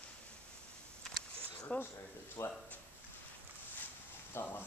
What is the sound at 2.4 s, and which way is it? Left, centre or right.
Speech, left.